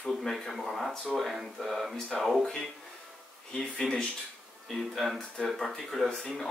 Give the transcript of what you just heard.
Flute maker Muramatsu, and Mr. Aoki, he finished it. And the particular thing